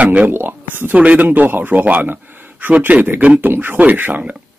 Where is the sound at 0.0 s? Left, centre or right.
Right.